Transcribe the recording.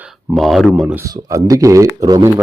మారు మనస్సు. అందుకే రోమీయులకు.